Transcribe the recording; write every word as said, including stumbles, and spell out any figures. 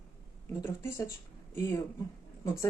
До трьох тисяч. І, ну, це.